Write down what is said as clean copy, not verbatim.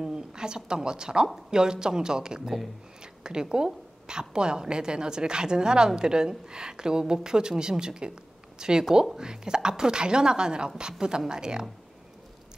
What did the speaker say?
하셨던 것처럼 열정적이고 그리고 바빠요. 레드 에너지를 가진 사람들은. 그리고 목표 중심주의고 그래서 앞으로 달려나가느라고 바쁘단 말이에요.